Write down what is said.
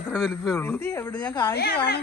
അത്ര വലിപ്പമേ ഉള്ളൂ. എന്ത് എവിടെ ഞാൻ കാണിച്ചു കാണും.